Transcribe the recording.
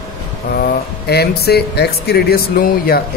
M से x की radius लूँ या